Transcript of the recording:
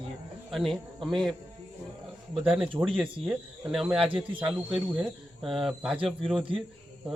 અને અમે બધાને જોડીએ છીએ અને અમે આજેથી ચાલુ કર્યું છે ભાજપ વિરોધી.